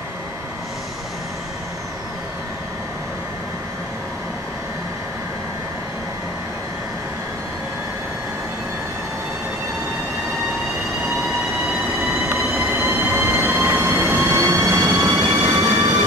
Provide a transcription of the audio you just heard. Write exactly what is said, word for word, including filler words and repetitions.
(no speech)